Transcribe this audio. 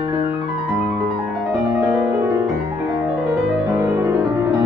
(no speech)